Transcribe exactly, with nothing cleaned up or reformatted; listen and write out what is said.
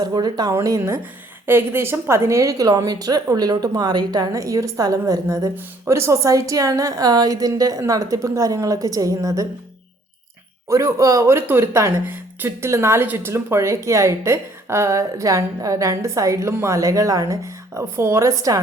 കാസർഗോഡ് ടൗണിൽ നിന്ന് ഏകദേശം പതിനേഴ് കിലോമീറ്റർ ഉള്ളിലോട്ട് മാറിയിട്ടാണ് ഈ ഒരു സ്ഥലം വരുന്നത്. ഒരു സൊസൈറ്റിയാണ് ഇതിന്റെ നടത്തിപ്പും കാര്യങ്ങളൊക്കെ ചെയ്യുന്നത്. ഒരു ഒരു തുരുത്താണ്. ചുറ്റിലും നാല് ചുറ്റിലും പുഴയൊക്കെ ആയിട്ട് രണ്ട് സൈഡിലും മലകളാണ്, ഫോറസ്റ്റാണ്.